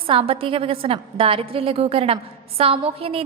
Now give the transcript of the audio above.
സാമ്പത്തിക വികസനം, ദാരിദ്ര്യ ലഘൂകരണം, സാമൂഹ്യനീതി.